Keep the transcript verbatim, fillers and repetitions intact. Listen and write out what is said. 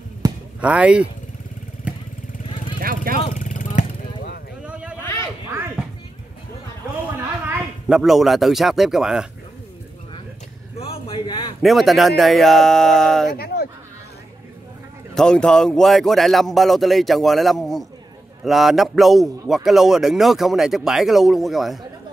Hai. Nắp lu là tự sát tiếp các bạn à. Nếu mà tình hình này uh, thường thường quê của Đại Lâm, Balotelli, Trần Hoàng Đại Lâm là nắp lu hoặc cái lu là đựng nước không, cái này chắc bể cái lu luôn các bạn.